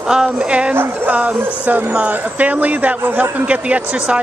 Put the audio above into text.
And a family that will help him get the exercise.